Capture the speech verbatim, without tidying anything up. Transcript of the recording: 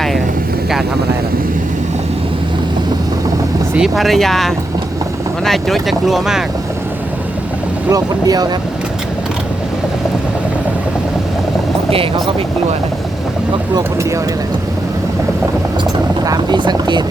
นะไม่กล้าทำอะไรหรอก สีภรรยา หัวหน้าโจ้จะกลัวมาก กลัวคนเดียวครับ เขาแก่เขาก็ไม่กลัวนะ ก็กลัวคนเดียวนี่แหละ ตามที่สังเกต